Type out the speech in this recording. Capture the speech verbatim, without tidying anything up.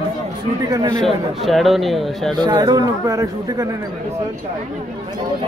Shooting करने नहीं मिला। शैडो नहीं है, शैडो शैडो उन लोग पे आ रहा है, शूटिंग करने नहीं मिला।